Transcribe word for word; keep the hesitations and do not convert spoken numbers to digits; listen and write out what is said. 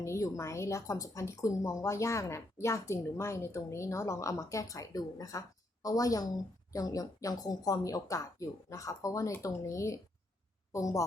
นี้อยู่ไหม และความสัมพันธ์ที่คุณมองว่ายากนะยากจริงหรือไม่ในตรงนี้เนาะลองเอามาแก้ไขดูนะคะ เพราะว่ายังยังยังยังคงพอมีโอกาสอยู่นะคะ เพราะว่าในตรงนี้ บ่งบอก